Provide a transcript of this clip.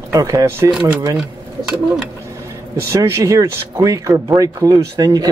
Okay, I see it moving. Is it moving? As soon as you hear it squeak or break loose, then you can